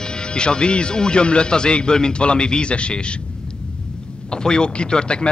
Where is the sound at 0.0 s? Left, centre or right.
Left.